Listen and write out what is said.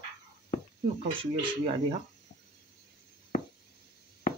نبقاو شوية بشوية عليها.